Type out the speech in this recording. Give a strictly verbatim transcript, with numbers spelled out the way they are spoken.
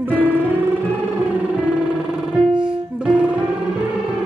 (no speech)